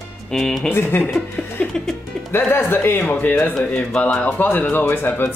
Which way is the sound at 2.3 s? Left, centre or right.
Left.